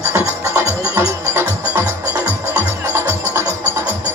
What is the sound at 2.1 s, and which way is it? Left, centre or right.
Music, right.